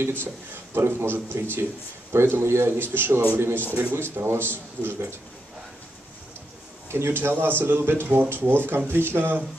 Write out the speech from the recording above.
Порыв может прийти. Поэтому я не спешил во время стрельбы, старался выжидать. Can you tell us a little bit what Wolfgang Pichler